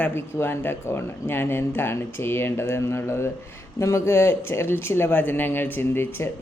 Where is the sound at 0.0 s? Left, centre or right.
Left.